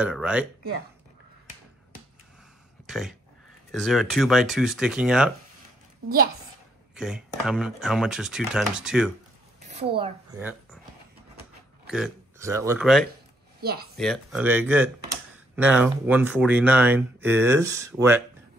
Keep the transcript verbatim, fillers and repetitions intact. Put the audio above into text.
Right? Yeah. Okay. Is there a two by two sticking out? Yes. Okay. How, how much is two times two? Four. Yeah. Good. Does that look right? Yes. Yeah. Okay, good. Now, one forty-nine is what?